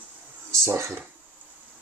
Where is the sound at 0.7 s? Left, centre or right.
Right.